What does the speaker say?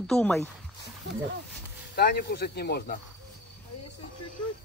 Думай. Таню кушать не можно. А если чуть-чуть?